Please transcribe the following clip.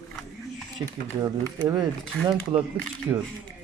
Şu şekilde alıyoruz. Evet, içinden kulaklık çıkıyor.